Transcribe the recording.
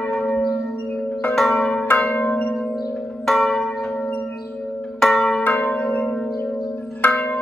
(no speech)